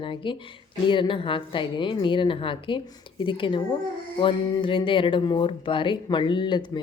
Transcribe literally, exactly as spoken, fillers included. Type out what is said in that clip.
ಚೆನ್ನಾಗಿ ನೀರನ್ನು ಹಾಕ್ತಾಯಿದ್ದೀನಿ. ನೀರನ್ನು ಹಾಕಿ ಇದಕ್ಕೆ ನಾವು ಒಂದರಿಂದ ಎರಡು ಮೂರು ಬಾರಿ ಮಳ್ಳದ ಮೇಲೆ.